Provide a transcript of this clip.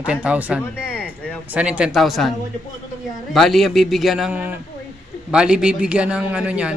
10,000. Saan yung 10,000? Bali bibigyan ng ano niyan.